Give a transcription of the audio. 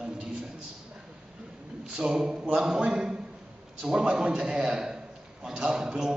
Defense. So what am I going to add on top of Bill